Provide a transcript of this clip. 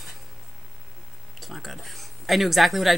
It's not good. I knew exactly what I'd